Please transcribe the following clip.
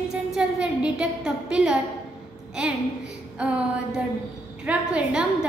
Sensor will detect the pillar and the truck will dump.